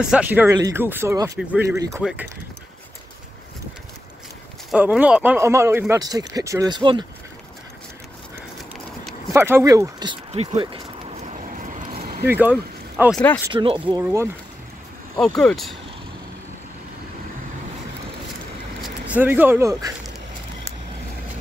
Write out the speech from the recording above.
This is actually very illegal, so I have to be really, really quick. I might not even be able to take a picture of this one. In fact, I will, just to be quick. Here we go. Oh, it's an Astra, not a Bora one. Oh, good. So there we go, look.